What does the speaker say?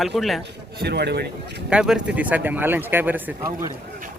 माल कुठला? शिरवाडेवाडी. काय परिस्थिती सध्या मालांची, काय परिस्थिती? अवघड आहे.